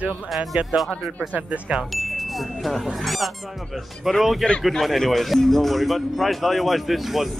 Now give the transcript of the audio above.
And get the 100% discount. Try my best. But we'll get a good one anyways. Don't worry. But price value wise, this was